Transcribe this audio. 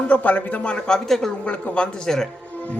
பல விதமான கவிதைகள் உங்களுக்கு வந்து சேர.